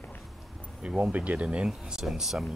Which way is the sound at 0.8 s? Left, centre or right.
Centre.